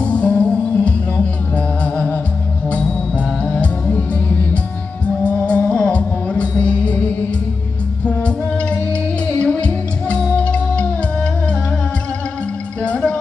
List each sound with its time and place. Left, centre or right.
0.0 s music: left
8.1 s music: centre
12.8 s music: centre